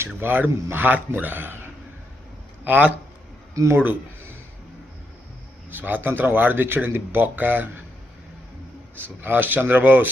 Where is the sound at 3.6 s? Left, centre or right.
Right.